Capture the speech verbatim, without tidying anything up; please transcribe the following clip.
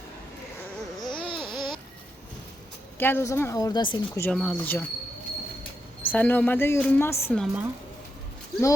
Gel o zaman orada seni kucağıma alacağım. Sen normalde yorulmazsın ama. Ne